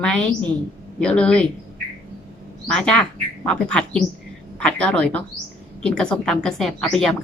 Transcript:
ไหมนี่ เยอะเลย มาจ้า มาเอาไปผัดกิน ผัดก็อร่อยเนาะ กินกับส้มตำก็แซ่บ เอาไปยำ